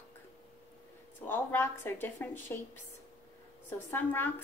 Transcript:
So all rocks are different shapes. So some rocks